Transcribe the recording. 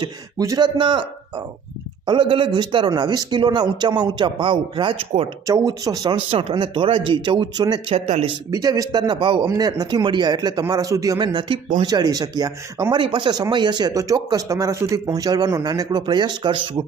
ગુજરાતના અલગ અલગ વિસ્તારોના 20 કિલોના ઊંચામાં ઊંચા ભાવ રાજકોટ 1467 અને ધોરાજી 1446. બીજા વિસ્તારના ભાવ અમને નથી મળ્યા એટલે તમારા સુધી અમે નથી પહોંચાડી શક્યા. અમારી પાસે સમય હશે તો ચોક્કસ તમારા સુધી પહોંચાડવાનો નાનકડો પ્રયાસ કરશું.